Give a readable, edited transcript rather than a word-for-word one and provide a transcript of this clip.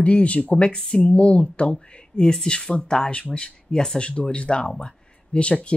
Origem, como é que se montam esses fantasmas e essas dores da alma. Veja que